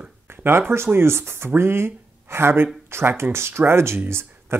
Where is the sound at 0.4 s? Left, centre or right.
Right.